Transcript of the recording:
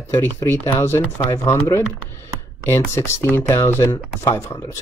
33,500 and 16,500. So